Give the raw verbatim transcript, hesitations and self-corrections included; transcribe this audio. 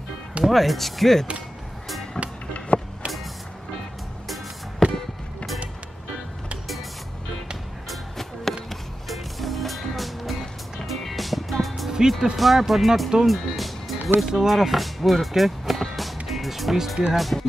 Wow, it's good. Feed the fire, but not, don't waste a lot of wood, okay? Because we still have.